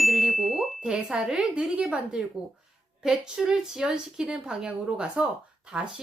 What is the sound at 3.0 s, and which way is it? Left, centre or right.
Speech, centre.